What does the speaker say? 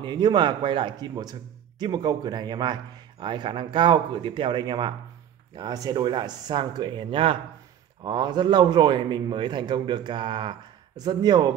Nếu như mà quay lại kim một câu cửa này anh em ơi. Đấy, khả năng cao cửa tiếp theo đây anh em ạ. Đó, sẽ đổi lại sang cửa én nhá. Đó, rất lâu rồi mình mới thành công được rất nhiều.